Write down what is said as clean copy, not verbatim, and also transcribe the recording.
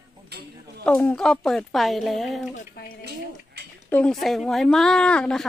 ตุงก็เปิดไฟแล้ว ตุงแสงไว้มากนะคะ